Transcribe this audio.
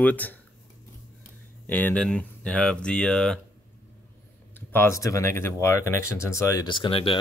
It, and then you have the positive and negative wire connections inside. You disconnect that.